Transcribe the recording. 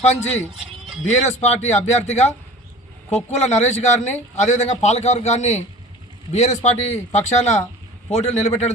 సర్పంచి BRS party అభ్యర్థిగా కొక్కుల నరేష్ గారిని, అదేవిధంగా పాలకారు గారిని బీఆర్ఎస్ పార్టీ పక్షాన పోటీలు నిలబెట్టడం.